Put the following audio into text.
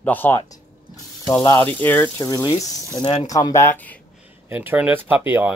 the hot to allow the air to release, and then come back and turn this puppy on.